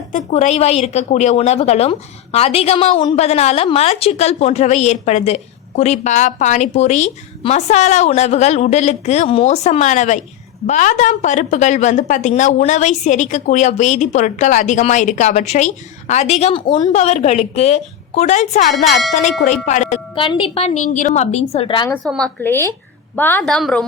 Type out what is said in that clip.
குறைவாக இருக்கக்கூடிய உணவுகளும் அதிகமாக உண்பதனால மலச்சிக்கல் போன்றவை ஏற்படுது. குறிப்பாக பானிபூரி, மசாலா உணவுகள் உடலுக்கு மோசமானவை. பாதாம் பருப்புகள் வந்து பார்த்திங்கன்னா உணவை செரிக்கக்கூடிய வேதிப்பொருட்கள் அதிகமாக இருக்குது. அவற்றை அதிகம் உண்பவர்களுக்கு குடல் சார்ந்த அத்தனை குறைபாடு கண்டிப்பாக நீங்கிரும் அப்படின்னு சொல்கிறாங்க. ஸோ மக்களே, பாதாம் ரொம்ப